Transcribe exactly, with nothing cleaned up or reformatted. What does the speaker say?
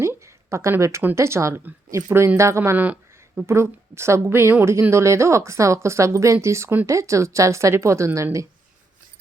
పక్కన పెట్టుకుంటే చాలు. ఇప్పుడు ఇందాక మనం ఇప్పుడు సగ్గుబియ్యం ఉడికిందో లేదో ఒక ఒక సగ్గుబియ్యం తీసుకుంటే సరిపోతుందండి.